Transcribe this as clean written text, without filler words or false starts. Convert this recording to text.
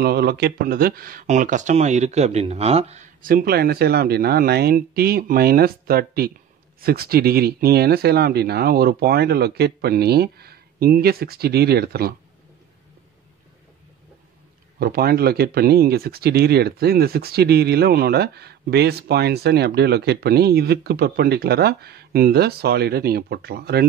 Locate பண்ணுறது உங்களுக்கு கஷ்டமாக இருக்குது அப்படின்னா சிம்பிளாக என்ன செய்யலாம் அப்படின்னா 90 - 30 60 டிகிரி. நீங்கள் என்ன செய்யலாம் அப்படின்னா ஒரு பாயிண்ட்டை லொக்கேட் பண்ணி இங்கே 60 டிகிரி எடுத்துடலாம். ஒரு பாயிண்ட் லொக்கேட் பண்ணி இங்கே 60 டிகிரி எடுத்து இந்த 60 டிகிரியில் உன்னோட பேஸ் பாயிண்ட்ஸை நீ அப்படியே லொக்கேட் பண்ணி இதுக்கு பெர்பெண்டிகுலராக இந்த சாலிடை நீங்கள் போட்டுடலாம். ரெண்டு.